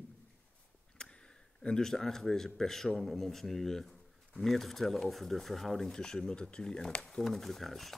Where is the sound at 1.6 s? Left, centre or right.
Centre.